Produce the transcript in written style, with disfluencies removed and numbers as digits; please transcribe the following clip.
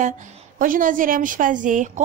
Hoje nós iremos fazer